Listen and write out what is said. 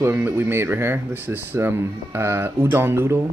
What we made right here. This is some udon noodle.